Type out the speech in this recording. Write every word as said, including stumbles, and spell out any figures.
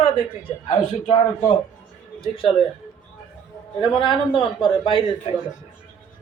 দেখতে যা। আর সে তো আর তো রিক্সা লইয়া এটা মনে হয় আনন্দমান পরে বাইরে।